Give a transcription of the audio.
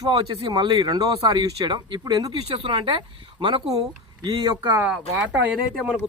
వచ్చేసి మళ్ళీ రెండోసారి యూజ్ చేయడం. ఇప్పుడు ఎందుకు యూజ్ చేస్తున్నా అంటే మనకు ఈ యొక్క వాత ఏదైతే మనకు